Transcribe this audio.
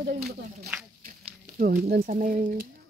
Yun, doon sa may.